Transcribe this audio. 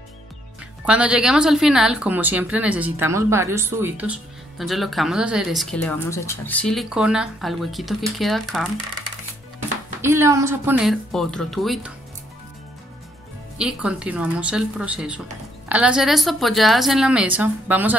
Cuando lleguemos al final, como siempre necesitamos varios tubitos, entonces lo que vamos a hacer es que le vamos a echar silicona al huequito que queda acá y le vamos a poner otro tubito. Y continuamos el proceso. Al hacer esto apoyadas en la mesa, vamos a